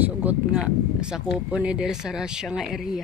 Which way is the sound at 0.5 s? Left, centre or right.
Centre.